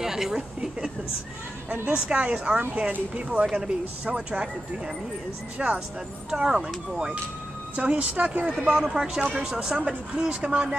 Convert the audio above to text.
He really is. And this guy is arm candy. People are going to be so attracted to him. He is just a darling boy. So he's stuck here at the Baldwin Park Shelter, so somebody please come on down.